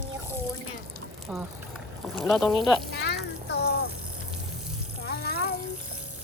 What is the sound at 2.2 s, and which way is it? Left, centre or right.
Speech, centre.